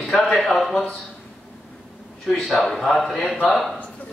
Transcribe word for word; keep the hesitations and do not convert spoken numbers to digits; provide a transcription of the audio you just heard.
ال cardiac output شو يساوي؟ Heart rate ضرب.